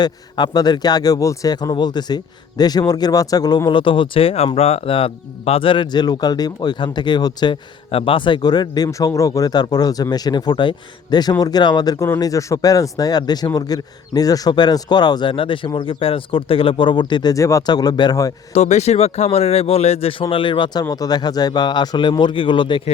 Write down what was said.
আপনাদেরকে আগেও বলছি, এখনও বলতেছি, দেশি মুরগির বাচ্চাগুলো মূলত হচ্ছে আমরা বাজারের যে লোকাল ডিম ওইখান থেকেই হচ্ছে বাছাই করে ডিম সংগ্রহ করে তারপরে হচ্ছে মেশিনে ফোটাই। দেশি মুরগির আমাদের কোনো নিজস্ব প্যারেন্টস নাই, আর দেশি মুরগির নিজস্ব প্যারেন্টস করাও যায় না। দেশি মুরগির প্যারেন্টস করতে গেলে পরবর্তীতে যে বাচ্চাগুলো বের হয়, তো বেশিরভাগ খামারেরাই বলে যে সোনালির বাচ্চার মতো দেখা যায়, বা আসলে মুরগিগুলো দেখে।